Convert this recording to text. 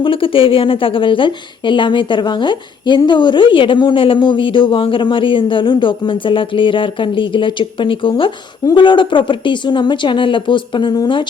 உங்களுக்கு தேவையான தகவல்கள் எல்லாமே தருவாங்க. எந்த ஒரு இடமோ நிலமோ வீடோ வாங்குற மாதிரி இருந்தாலும் டாக்குமெண்ட்ஸ் எல்லாம் கிளியராக இருக்கான்னு லீகலாக செக் பண்ணிக்கோங்க. உங்களோட ப்ராப்பர்ட்டிஸும் நம்ம சேனலில் போஸ்ட் பண்ணணும்னா.